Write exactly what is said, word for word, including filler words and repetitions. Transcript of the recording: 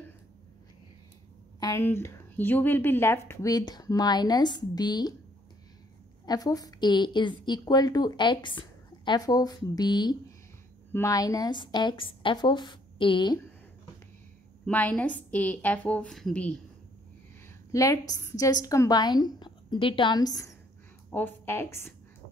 And you will be left with minus b f of a is equal to x f of b minus x f of a minus a f of b. Let's just combine the terms of x.